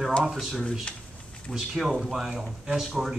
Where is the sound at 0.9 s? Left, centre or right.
Left.